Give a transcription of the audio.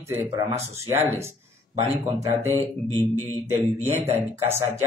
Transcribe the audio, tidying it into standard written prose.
De programas sociales, van a encontrar de vivienda, de Mi Casa Ya.